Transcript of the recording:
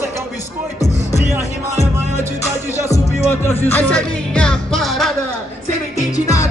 Quer um biscoito? Minha rima é maior de idade, já subiu até os 18. Essa é minha parada, cê não entende nada.